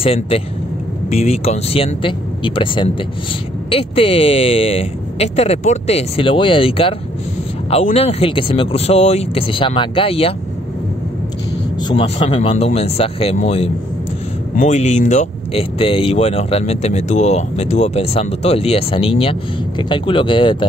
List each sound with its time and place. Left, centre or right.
0.0 s speech: left
11.9 s speech: left